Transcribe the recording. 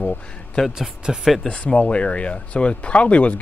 To fit this smaller area. So it probably was.